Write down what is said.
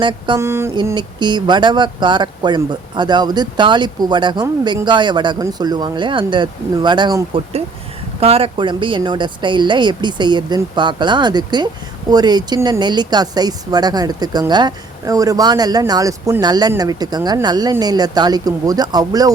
வணக்கம். இன்னைக்கு வடவ காரக்குழம்பு, அதாவது தாளிப்பு வடகம், வெங்காய வடகம்னு சொல்லுவாங்களே, அந்த வடகம் போட்டு காரக்குழம்பு என்னோடய ஸ்டைலில் எப்படி செய்யறதுன்னு பார்க்கலாம். அதுக்கு ஒரு சின்ன நெல்லிக்காய் சைஸ் வடகம் எடுத்துக்கோங்க. ஒரு வாணலில் 4 ஸ்பூன் நல்லெண்ணெய் விட்டுக்கோங்க. நல்லெண்ணெயில் தாளிக்கும் போது அவ்வளோ